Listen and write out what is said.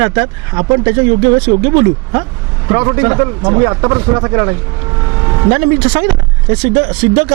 राहतात. आपण त्याच्या योग्य वेळेस योग्य बोलू. हां. क्रॉस वोटिंग बद्दल तुम्ही आतापर्यंत खुलासा केला नाही. नाही नाही, मी सांगितलं ना, ते सिद्ध सिद्ध.